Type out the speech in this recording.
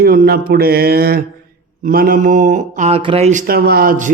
ఉన్నప్పుడే మనము ఆ క్రైస్తవ.